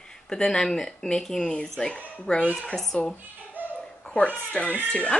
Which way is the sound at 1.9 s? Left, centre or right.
Left.